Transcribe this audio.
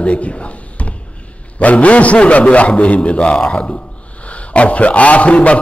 नेकी का। वल-मुफ़ूना बिअहदिहिम इज़ा आहदू। और फिर आखिरी।